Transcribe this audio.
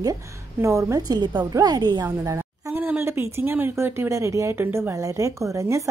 Normal chilli പൗഡറും add ചെയ്യാവുന്നതാണ്. അങ്ങനെ നമ്മളുടെ പീച്ചിങ്ങ മെഴുക്കുപുരട്ടി ഇവിടെ റെഡി ആയിട്ടുണ്ട്. വളരെ കുറഞ്ഞ